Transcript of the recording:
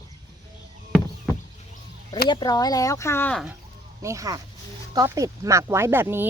เรียบร้อยแล้วค่ะ นี่ค่ะ ก็ปิดหมักไว้แบบนี้